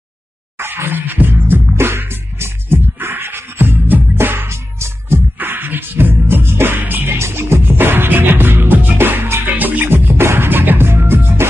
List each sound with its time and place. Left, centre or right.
0.6 s music: right
5.4 s music: right